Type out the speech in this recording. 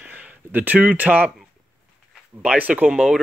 The two top bicycle